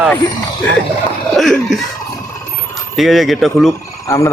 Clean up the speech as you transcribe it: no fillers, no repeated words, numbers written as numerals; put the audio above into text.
ঠিক আছে, গেটটা খুলুক। আমরা।